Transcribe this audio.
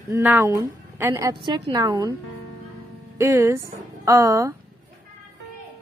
Noun. An abstract noun is a